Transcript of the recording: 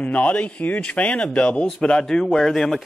Not a huge fan of doubles, but I do wear them.